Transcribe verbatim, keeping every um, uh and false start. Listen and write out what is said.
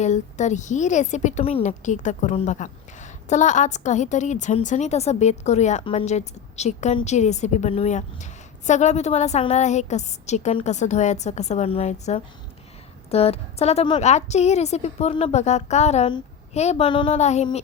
तर ही रेसिपी तुम्ही नक्की एकदा करून बघा. चला आज काहीतरी झणझणीत असं बेत करूया, म्हणजेच चिकनची रेसिपी बनवूया. सगळं मी तुम्हाला सांगणार आहे कस चिकन कसं धुवायचं, कसं बनवायचं. तर चला तर मग आजची ही रेसिपी पूर्ण बघा, कारण हे बनवणार आहे मी.